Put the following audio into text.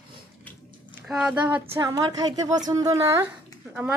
খাওয়া দাওয়া হচ্ছে। আমার খাইতে পছন্দ না, আমার।